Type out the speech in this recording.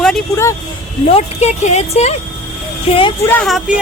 পুরো লোটকে খেয়েছে, খেয়ে পুরো হাঁপিয়ে।